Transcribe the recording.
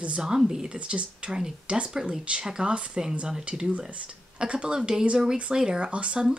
Zombie that's just trying to desperately check off things on a to-do list. A couple of days or weeks later, I'll suddenly